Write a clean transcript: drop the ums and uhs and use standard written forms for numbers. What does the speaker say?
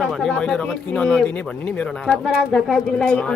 भन्ने, मैले रगत किन नदिने भन्ने नै मेरो नारा हो।